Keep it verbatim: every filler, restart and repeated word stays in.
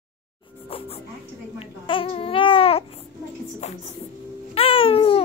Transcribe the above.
Activate my body to release it like it's supposed to.